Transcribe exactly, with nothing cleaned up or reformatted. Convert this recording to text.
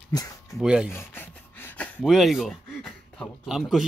뭐야 이거? 뭐야 이거? 암컷이.